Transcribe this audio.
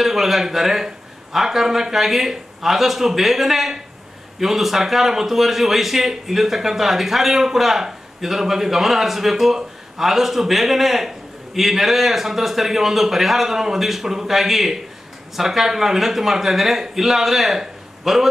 ಒಳಗಾಗಿದ್ದಾರೆ. ಆ ಕಾರಣಕ್ಕಾಗಿ ಆದಷ್ಟು ಬೇಗನೆ ಈ ಒಂದು ಸರ್ಕಾರ ಮುತುವರ್ಜಿ ವಹಿಸಿ ಇಲ್ಲಿರ್ತಕ್ಕಂಥ ಅಧಿಕಾರಿಗಳು ಕೂಡ ಇದರ ಬಗ್ಗೆ ಗಮನ ಹರಿಸಬೇಕು. ಆದಷ್ಟು ಬೇಗನೆ ಈ ನೆರೆ ಸಂತ್ರಸ್ತರಿಗೆ ಒಂದು ಪರಿಹಾರಧನವನ್ನು ಒದಗಿಸಿಕೊಡಬೇಕಾಗಿ ಸರ್ಕಾರಕ್ಕೆ ನಾನು ವಿನಂತಿ ಮಾಡ್ತಾ ಇದ್ದೇನೆ. ಇಲ್ಲಾದರೆ ಬರುವ.